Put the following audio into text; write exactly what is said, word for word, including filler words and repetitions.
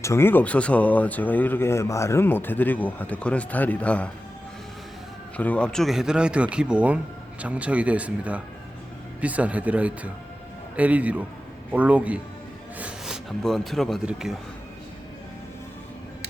정의가 없어서 제가 이렇게 말은 못 해드리고 하여튼 그런 스타일이다. 그리고 앞쪽에 헤드라이트가 기본 장착이 되어 있습니다. 비싼 헤드라이트 엘이디로 볼록이 한번 틀어봐 드릴게요.